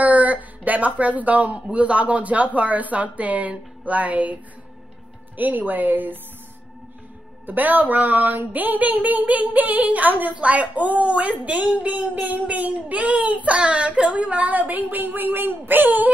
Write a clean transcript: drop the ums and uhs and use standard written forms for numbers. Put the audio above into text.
That my friends was gonna, we was all gonna jump her or something. Like, anyways, the bell rung, ding, ding, ding, ding, ding. I'm just like, oh, it's ding, ding, ding, ding, ding time. Cause we about to bing, bing, bing, bing, bing.